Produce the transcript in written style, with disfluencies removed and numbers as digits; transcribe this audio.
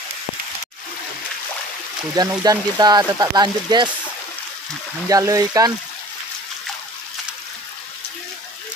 Hujan-hujan kita tetap lanjut guys, menjala ikan.